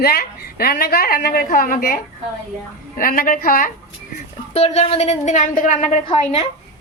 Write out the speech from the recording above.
যা রান্না কর, রান্না করে খাওয়া আমাকে, রান্না করে খাওয়া। তোর জন্মদিনের দিন আমি তোকে রান্না করে খাওয়াই না।